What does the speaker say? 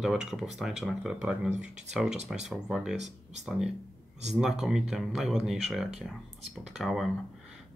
Pudełeczko powstańcze, na które pragnę zwrócić cały czas Państwa uwagę, jest w stanie znakomitym, najładniejsze jakie spotkałem.